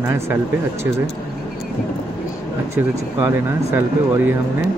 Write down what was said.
है सेल पे, अच्छे से चिपका देना है सेल पे। और ये हमने।